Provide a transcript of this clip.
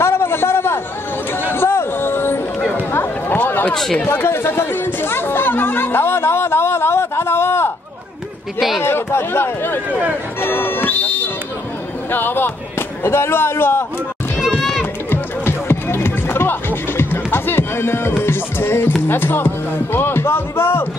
따라만 가, 따라만. 리바운드. 그렇지. 천천히, 천천히. 나와, 나와, 나와, 나와, 다 나와. 1대1. 괜찮아, 네가 해. 야, 와봐. 얘들아, 일로 와, 일로 와. 들어와. 다시. Let's go. 리바운드, 리바운드.